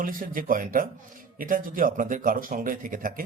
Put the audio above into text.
40-এর যে কয়েনটা, এটা যদি আপনাদের কারো সংগ্রহে থেকে থাকে।